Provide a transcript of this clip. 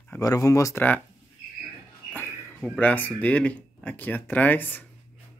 Agora eu vou mostrar o braço dele aqui atrás.